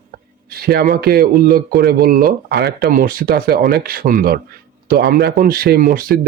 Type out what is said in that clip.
সে আমাকে উল্লেখ করে বলল আর একটা মসজিদ আছে অনেক সুন্দর। তো আমরা এখন সেই মসজিদ।